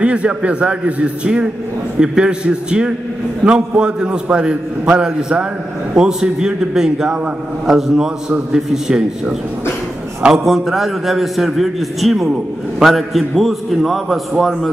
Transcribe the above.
Crise, apesar de existir e persistir, não pode nos paralisar ou servir de bengala às nossas deficiências. Ao contrário, deve servir de estímulo para que busque novas formas.